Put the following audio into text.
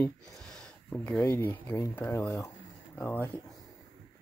McGrady, green parallel. I like it.